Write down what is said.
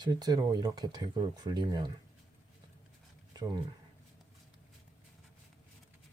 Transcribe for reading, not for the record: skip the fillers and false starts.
실제로 이렇게 덱을 굴리면 좀.